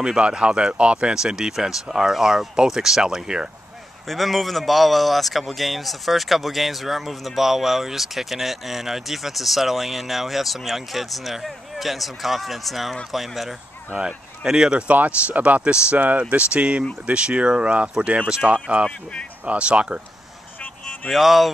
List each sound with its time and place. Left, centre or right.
0.0 s speech: centre
4.1 s speech: centre
13.9 s speech: centre
21.1 s speech: centre